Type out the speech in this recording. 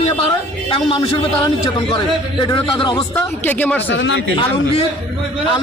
নিয়ে পারে এবং মানুষের উপর তারা নির্যাতন করে। এটা হলো তাদের অবস্থা। কে কে মারছে? আলমগীর।